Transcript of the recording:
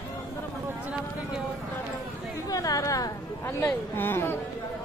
వచ్చినప్పుడు ఇవేనారా అన్నయ్య?